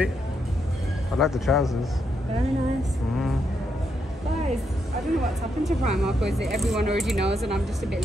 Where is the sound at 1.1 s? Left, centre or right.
Centre.